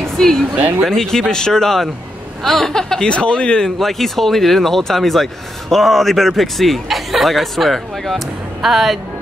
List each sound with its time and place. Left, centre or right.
0.0 s a sound: centre
0.6 s speech: right
0.8 s speech: centre
3.7 s speech: centre